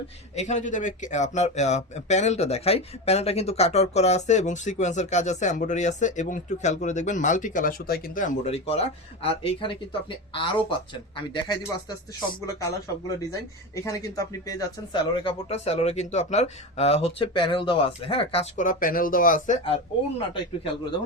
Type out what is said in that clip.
এখানে যদি আমি আপনার প্যানেলটা দেখাই, প্যানেলটা কিন্তু কাটওয়ার্ক করা আছে এবং সিকোয়েন্সের কাজ আছে, এমব্রয়ডারি আছে এবং একটু খেয়াল করে দেখবেন মাল্টি কালার সুতায় কিন্তু এমব্রয়ডারি করা। আর এইখানে কিন্তু আপনি আরো পাচ্ছেন, আমি দেখাই দিব আস্তে আস্তে সবগুলো কালার, সবগুলো ডিজাইন। এখানে কিন্তু আপনি পেয়ে যাচ্ছেন স্যালোরে কাপড়টা, স্যালোরে কিন্তু আপনার হচ্ছে প্যানেল দেওয়া আছে, হ্যাঁ, কাজ করা প্যানেল দেওয়া আছে। আর ওড়নাটা একটু খেয়াল করে দেখুন।